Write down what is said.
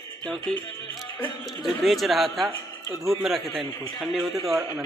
क्योंकि जो बेच रहा था वो धूप में रखे था इनको, ठंडे होते तो और आनंद।